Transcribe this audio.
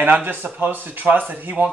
And I'm just supposed to trust that he won't